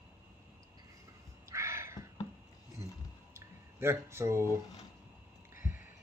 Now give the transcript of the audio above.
There, so.